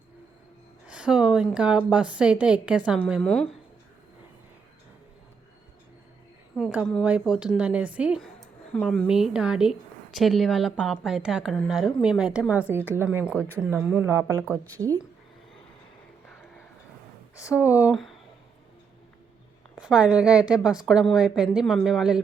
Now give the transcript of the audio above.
So ఇంకా bus అయితే ఎక్కేసాము మేము. ఇంకా మూవ్ అయిపోతుంది అనేసి మమ్మీ, డాడీ, చెల్లి వాళ్ళ పాప అయితే అక్కడ ఉన్నారు. మేమైతే మా సీట్లలో మేము కూర్చున్నాము లోపలికి వచ్చి. సో ఫైనల్గా అయితే బస్ కూడా మూవ్ అయిపోయింది. మమ్మీ వాళ్ళు.